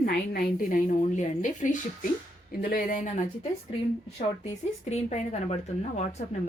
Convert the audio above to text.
999 only అండి, free shipping. ఇందులో ఏదైనా నచ్చితే స్క్రీన్ షాట్ తీసి స్క్రీన్ పైన కనబడుతున్న వాట్సాప్ నెంబర్.